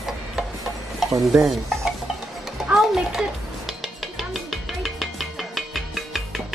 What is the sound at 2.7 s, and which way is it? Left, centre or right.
Music, centre.